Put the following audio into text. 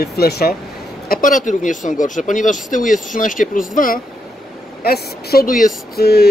Flesza. Aparaty również są gorsze, ponieważ z tyłu jest 13 plus 2, a z przodu jest